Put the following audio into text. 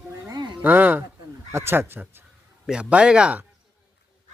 అచ్చా అచ్చా అచ్చా, మీ అబ్బాయిగా.